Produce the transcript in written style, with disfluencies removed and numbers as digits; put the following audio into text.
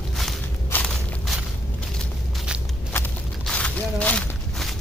Yan o.